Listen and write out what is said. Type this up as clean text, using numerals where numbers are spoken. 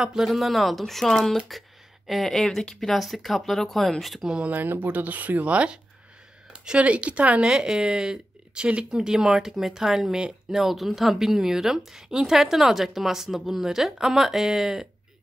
Kaplarından aldım. Şu anlık evdeki plastik kaplara koymuştuk mamalarını. Burada da suyu var. Şöyle iki tane çelik mi diyeyim artık, metal mi, ne olduğunu tam bilmiyorum. İnternetten alacaktım aslında bunları ama.